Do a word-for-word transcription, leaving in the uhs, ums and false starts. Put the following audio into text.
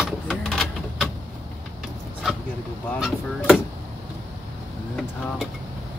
There. So we gotta go bottom first and then top.